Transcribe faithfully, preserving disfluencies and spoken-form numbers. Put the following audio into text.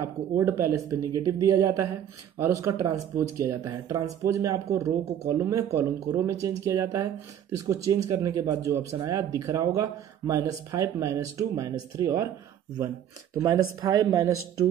आपको ओड पहले इस पर निगेटिव दिया जाता है और उसका ट्रांसपोज किया जाता है। ट्रांसपोज में आपको रो को कॉलम में, कॉलम को रो में चेंज किया जाता है। तो इसको चेंज करने के बाद जो ऑप्शन आया दिख रहा होगा minus five, minus two, minus three और वन। तो minus five, minus two.